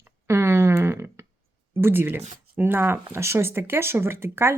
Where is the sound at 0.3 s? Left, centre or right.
Right.